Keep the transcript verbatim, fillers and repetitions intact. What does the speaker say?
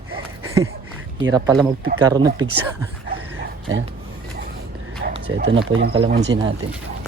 Hirap pala magpikaroon ng pigsa. Ayan. So ito na po yung kalamansi natin.